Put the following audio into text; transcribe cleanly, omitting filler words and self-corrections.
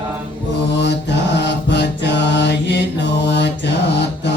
วุฑฒาปะจายิโน จัตต